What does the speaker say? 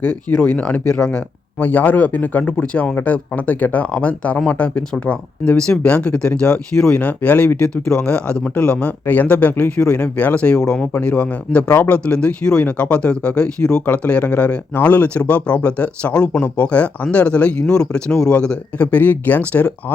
Heroine அனுப்பிடுறாங்க. அவன் யாரு அப்படின்னு கண்டுபிடிச்சி அவன்கிட்ட பணத்தை கேட்டால் அவன் தரமாட்டான் அப்படின்னு சொல்கிறான். இந்த விஷயம் பேங்க்குக்கு தெரிஞ்சா ஹீரோயினை வேலையை விட்டே தூக்கிடுவாங்க. அது மட்டும் இல்லாமல் எந்த பேங்க்லையும் ஹீரோயினை வேலை செய்ய விடாம பண்ணிடுவாங்க. இந்த ப்ராப்ளத்திலேருந்து ஹீரோயினை காப்பாற்றுறதுக்காக ஹீரோ களத்தில் இறங்குறாரு. 4 லட்ச ரூபாய் ப்ராப்ளத்தை சால்வ் பண்ண போக அந்த இடத்துல இன்னொரு பிரச்சனை உருவாகுது. மிகப்பெரிய கேங்ஸ்டர்.